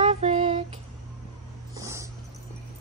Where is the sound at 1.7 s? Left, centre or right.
Centre.